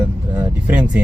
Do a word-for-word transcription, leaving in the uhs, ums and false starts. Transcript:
Difference.